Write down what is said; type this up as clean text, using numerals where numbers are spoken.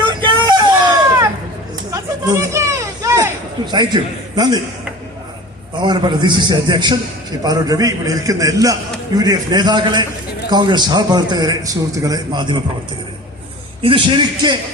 Thank you, നന്ദി. ബഹുമാനപ്പെട്ട DCC അധ്യക്ഷൻ ശ്രീ പാലോട് രവി, ഇവിടെ ഇരിക്കുന്ന എല്ലാ UDF നേതാക്കളെ, കോൺഗ്രസ് സഹപ്രവർത്തകരെ, സുഹൃത്തുക്കളെ, മാധ്യമപ്രവർത്തകരെ, ഇത് ശരിക്ക്.